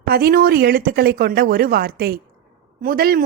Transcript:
11 எழுத்துக்களை கொண்ட ஒரு வார்த்தை. முதல்.